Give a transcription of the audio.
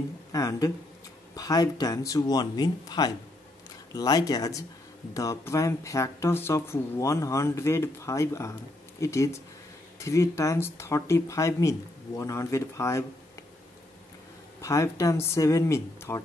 And 5 times 1 mean 5. Like as the prime factors of 105 are, it is 3 times 35 mean 105, 5 times 7 mean